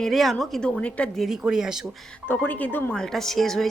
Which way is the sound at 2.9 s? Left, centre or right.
Centre.